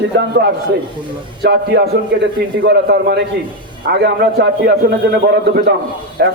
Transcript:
সিদ্ধান্ত আসছে 4টি আসন কেটে 3টি করা, তার মানে কি? আগে আমরা 4টি আসনের জন্য বরাদ্দ পেতাম।